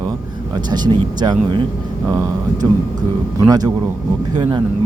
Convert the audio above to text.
자신의 입장을 좀 그 문화적으로 표현하는.